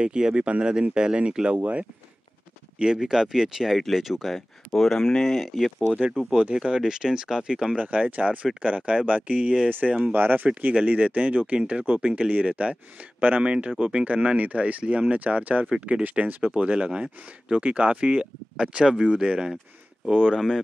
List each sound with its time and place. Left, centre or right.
0.0 s speech: right
1.6 s speech: right
2.8 s speech: centre
6.3 s speech: right
7.8 s speech: right
16.4 s speech: right
20.3 s speech: centre